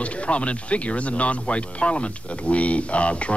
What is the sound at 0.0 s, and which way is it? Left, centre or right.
Speech, left.